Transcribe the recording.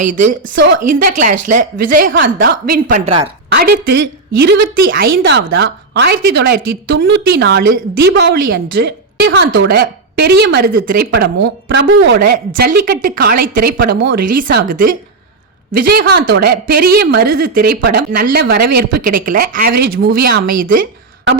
இது. சோ இந்த கிளாஷ்ல விஜயகாந்த் தான் வின் பண்றார். அடுத்து 25வதா 1994 தீபாவளி அன்று விஜயகாந்தோட பெரிய மருது திரைப்படமும் பிரபுவோட ஜல்லிக்கட்டு காளை திரைப்படமும் ரிலீஸ் ஆகுது. விஜயகாந்தோட பெரிய மருது திரைப்படம் நல்ல வரவேற்பு கிடைக்கல, ஆவரேஜ் மூவியா அமையுது. பிரபு.